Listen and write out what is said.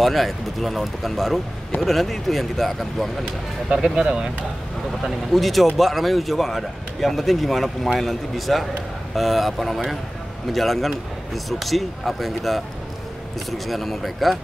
Lawannya ya kebetulan lawan Pekanbaru, ya udah nanti itu yang kita akan tuangkan di sana. Target nggak ada, Bang, ya, untuk pertandingan? Uji coba, namanya uji coba nggak ada. Yang penting gimana pemain nanti bisa menjalankan instruksi apa yang kita instruksikan sama mereka.